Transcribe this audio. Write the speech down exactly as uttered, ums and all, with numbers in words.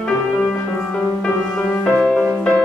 (no speech)